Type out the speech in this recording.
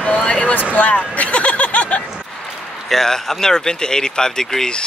Oh, it was black. Yeah, I've never been to 85 degrees.